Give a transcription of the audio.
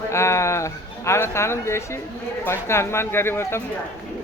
ఆడ స్నానం చేసి ఫస్ట్ హనుమాన్ గరి పోతాం.